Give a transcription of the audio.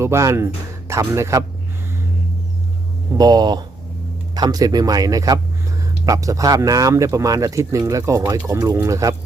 บ้านทำนะครับ บ่อ ทำเสร็จใหม่ๆนะครับ ปรับสภาพน้ำได้ประมาณอาทิตย์หนึ่งแล้วก็หอยขมลงนะครับ